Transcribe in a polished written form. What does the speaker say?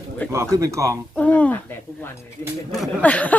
หล่อขึ้นเป็นกอง โอ้ ตากแดดทุกวันเลย